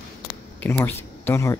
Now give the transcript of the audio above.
Get him, horse. Don't horse.